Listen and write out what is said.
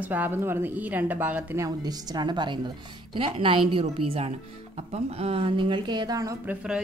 Swab എന്ന് പറയുന്നത് ഈ രണ്ട് ഭാഗത്തിനെ ഉദ്ദേശിച്ചിട്ടാണ് പറയുന്നത്. ഇതിന് 90 റുപ്പീസാണ്. അപ്പം നിങ്ങൾക്ക് ഏതാണോ പ്രിഫർ.